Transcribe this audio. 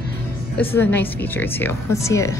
This is a nice feature too. Let's see it.